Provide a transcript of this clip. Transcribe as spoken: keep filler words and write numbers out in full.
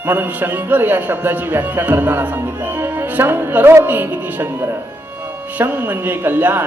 म्हणून शंकर या शब्दाची व्याख्या करताना सांगितलं आहे, शंकरोती इति शंकर. शं म्हणजे कल्याण.